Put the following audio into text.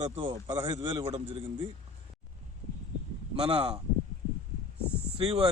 తో 15,000 ఇవ్వడం జరిగింది. మన శ్రీవారి.